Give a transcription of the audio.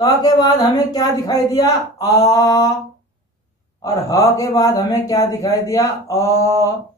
त के बाद हमें क्या दिखाई दिया? आ। और ह के बाद हमें क्या दिखाई दिया? अ।